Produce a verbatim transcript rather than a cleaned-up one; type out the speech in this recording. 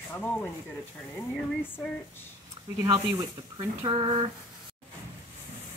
Trouble when you go to turn in your research. We can help you with the printer.